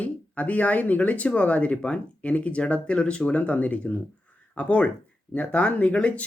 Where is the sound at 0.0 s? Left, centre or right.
Left.